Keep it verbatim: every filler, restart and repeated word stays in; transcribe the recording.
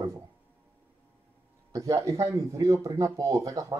Παιδιά, είχα ενυδρείο πριν από δέκα χρόνια.